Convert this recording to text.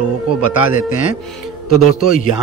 लोगों को बता देते हैं। तो दोस्तों यहाँ।